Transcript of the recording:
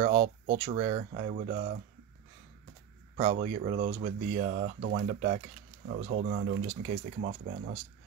All ultra rare. I would probably get rid of those with the wind-up deck. I was holding on to them just in case they come off the ban list.